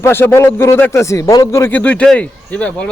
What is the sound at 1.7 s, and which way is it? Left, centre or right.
Speech, centre.